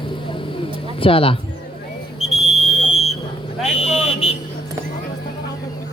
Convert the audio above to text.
चला.